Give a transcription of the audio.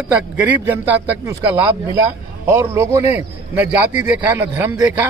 तक, गरीब जनता तक उसका लाभ मिला और लोगों ने न जाति देखा न धर्म देखा।